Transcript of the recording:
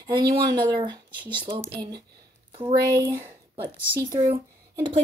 And then you want another cheese slope in gray, but see-through, and to place.